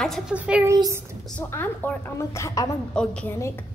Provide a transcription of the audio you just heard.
My type of fairies. So I'm an organic.